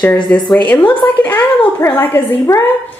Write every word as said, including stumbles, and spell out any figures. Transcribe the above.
Is this way. It looks like an animal print, like a zebra.